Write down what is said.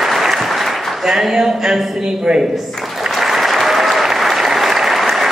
Daniel Anthony Briggs.